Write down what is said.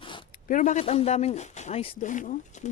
Pero bakit ang daming ice doon, oh?